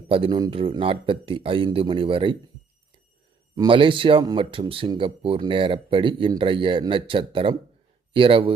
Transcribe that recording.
11:45 மணி வரை. மலேசியா மற்றும் சிங்கப்பூர் நேரப்படி இன்றைய நட்சத்திரம் இரவு.